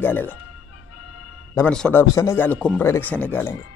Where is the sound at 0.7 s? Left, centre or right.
Left.